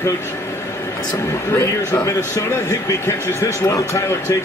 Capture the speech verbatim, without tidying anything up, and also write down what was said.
Coach Got something on my lip. three years with Uh. Minnesota. Higbee catches this one. Tyler takes.